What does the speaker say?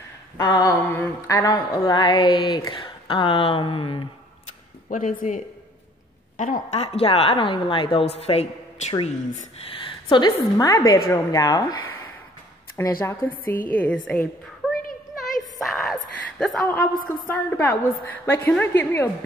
I don't like, what is it? I don't even like those fake trees. So this is my bedroom, y'all. And as y'all can see, it is a pretty nice size. That's all I was concerned about was like, can I get me a